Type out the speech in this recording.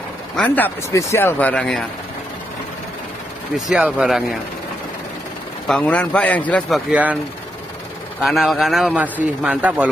Mantap, spesial barangnya. Spesial barangnya. Bangunan bak yang jelas bagian kanal-kanal masih mantap.